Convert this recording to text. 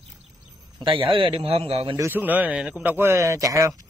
Người ta dở đêm hôm rồi mình đưa xuống nữa nó cũng đâu có chạy đâu.